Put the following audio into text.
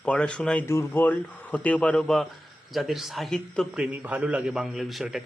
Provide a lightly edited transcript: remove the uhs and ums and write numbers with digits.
পড়াশোনায় দুর্বল হতেও পারো বা যাদের সাহিত্যপ্রেমী ভালো লাগে বাংলা বিষয়টাকে।